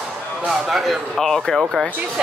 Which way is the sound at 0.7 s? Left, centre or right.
Centre.